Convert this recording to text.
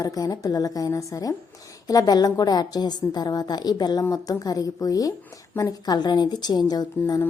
ఎవరికైనా పిల్లలకైనా సరే. ఇలా బెల్లం కూడా యాడ్ చేసేసిన తర్వాత ఈ బెల్లం మొత్తం కరిగిపోయి మనకి కలర్ అనేది చేంజ్ అవుతుంది.